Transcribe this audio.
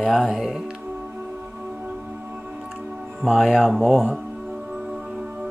है। माया मोह।